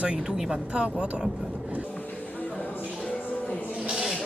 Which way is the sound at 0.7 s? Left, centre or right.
Right.